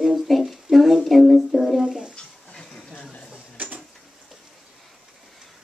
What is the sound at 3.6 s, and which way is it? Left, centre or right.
Tick-tock, right.